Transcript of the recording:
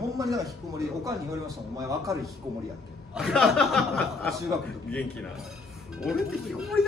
ほんまにだから引きこもり、おかんに言われましたもん、お前は明るい引きこもりやって。中学の時。元気な。俺って引きこもり。